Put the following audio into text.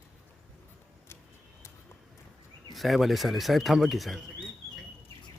साहेब आले, साहेब, साहेब थांबा की साहेब.